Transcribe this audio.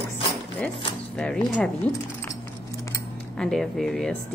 Looks like this, it's very heavy, and there are various